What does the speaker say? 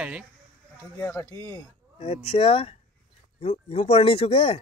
कठी गया कठी। अच्छा, यूं पढ़नी छुके?